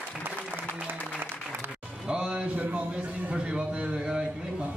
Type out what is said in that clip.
Da kjører vi anvisning for skiva til Vegard Eikevik. Han